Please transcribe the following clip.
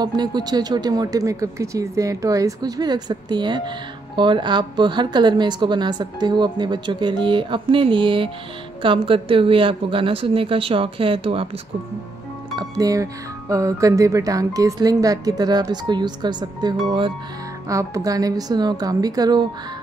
अपने कुछ छोटे मोटे मेकअप की चीज़ें, टॉयज़ कुछ भी रख सकती हैं और आप हर कलर में इसको बना सकते हो अपने बच्चों के लिए, अपने लिए। काम करते हुए आपको गाना सुनने का शौक़ है तो आप इसको अपने कंधे पे टांग के स्लिंग बैग की तरह आप इसको यूज़ कर सकते हो और आप गाने भी सुनो, काम भी करो।